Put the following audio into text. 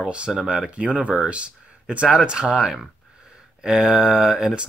Cinematic Universe, it's out of time. And it's